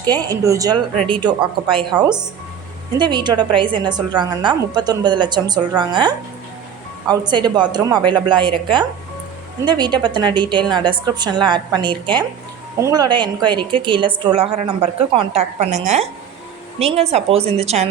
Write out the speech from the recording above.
Individual ready to occupy house. இந்த வீட்டோட price என்ன சொல்கிறாங்கன்னா 39 லட்சம் சொல்கிறாங்க. Out side bathroom அவைலபிளாக இருக்குது. இந்த வீட்டை பற்றின டீட்டெயில் நான் டெஸ்கிரிப்ஷனில் ஆட் பண்ணியிருக்கேன். உங்களோட என்கொயரிக்கு கீழே ஸ்க்ரோல் ஆகிற நம்பருக்கு காண்டாக்ட் பண்ணுங்கள். நீங்கள் சப்போஸ் இந்த சேனல்